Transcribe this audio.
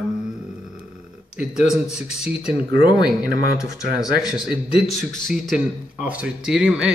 It doesn't succeed in growing in amount of transactions. It did succeed in after Ethereum.